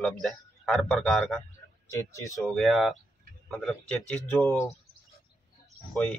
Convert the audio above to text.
उपलब्ध है हर प्रकार का। चेचिस हो गया, मतलब चेचिस जो कोई।